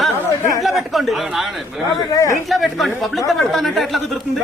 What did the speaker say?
ఇంట్లో పెట్టుకోండి, ఇంట్లో పెట్టుకోండి. పబ్లిక్ గా పెడతానంటే ఎట్లా కుదురుతుంది?